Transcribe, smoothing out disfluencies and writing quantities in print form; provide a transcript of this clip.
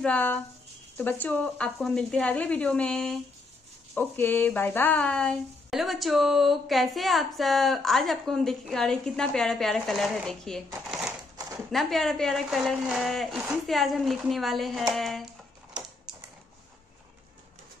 तो बच्चों आपको हम मिलते हैं अगले वीडियो में। Okay, bye bye. Hello बच्चों, कैसे हैं आप सब? आज आपको हम दिखा रहे हैं कितना प्यारा प्यारा कलर है। देखिए कितना प्यारा प्यारा कलर है, इसी से आज हम लिखने वाले हैं।